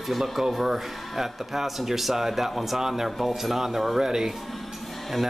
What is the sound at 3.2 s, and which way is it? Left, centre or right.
Speech, centre.